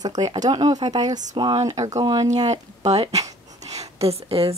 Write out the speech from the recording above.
Basically, I don't know if I buy a Swan or Goeon yet, but this is